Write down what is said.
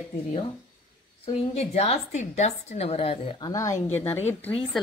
தெரியும். ஸோ இங்கே ஜாஸ்தி டஸ்ட்னு வராது. ஆனால் இங்கே நிறைய ட்ரீஸ்.